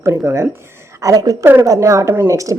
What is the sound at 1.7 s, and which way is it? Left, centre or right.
Speech, right.